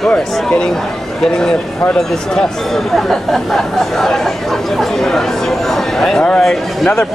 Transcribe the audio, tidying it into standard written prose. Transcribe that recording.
Course, getting a part of this test. All right, another.